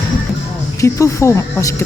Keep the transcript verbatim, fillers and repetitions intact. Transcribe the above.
Beef pho 맛있겠다.